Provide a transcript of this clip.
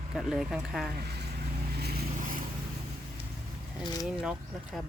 ก็เลยข้างๆ อันนี้นกนะคะ